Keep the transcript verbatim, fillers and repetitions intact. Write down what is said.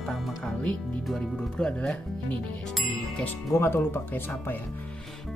Pertama kali di dua ribu dua puluh adalah ini nih guys, di case, gue nggak tahu lupa case apa ya.